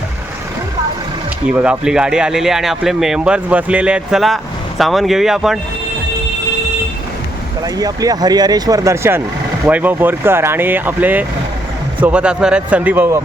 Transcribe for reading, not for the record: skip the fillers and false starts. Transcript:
ही बघा, आपली गाडी आलेली आहे आणि आपले मेंबर्स बसलेले आहेत. चला, सामान घेऊया आपण. चला, ही आपली हरिहरेश्वर दर्शन, वैभव बोरकर आणि आपले सोबत असणार आहेत संदीप भाऊ.